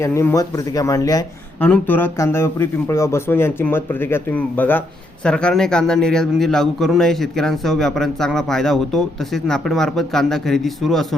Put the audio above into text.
यांनी मत प्रतिक्रिया मांडली आहे. अनुप थोरात, कांदा व्यापारी, पिंपळगाव बसवंत यांची मत प्रतिक्रिया तुम्ही बघा. सरकारने कांदा निर्यात बंदी लागू करू नये, शेतकऱ्यांसह व्यापाऱ्यांचा चांगला फायदा होतो. तसेच नाफेडमार्फत कांदा खरेदी सुरू असून.